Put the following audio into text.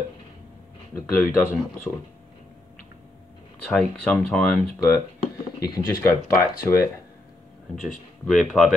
The glue doesn't sort of take sometimes, but you can just go back to it and just reapply a bit.